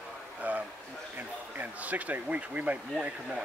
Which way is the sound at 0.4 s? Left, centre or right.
Right.